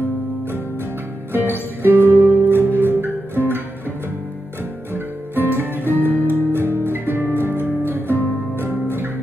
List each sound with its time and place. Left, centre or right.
1.3 s music: right
4.9 s music: right